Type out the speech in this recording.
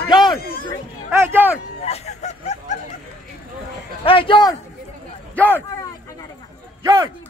George! Hey, George! Hey, George! George! All right, I gotta go. George!